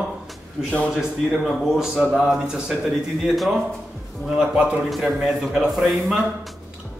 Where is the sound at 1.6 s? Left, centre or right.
Centre.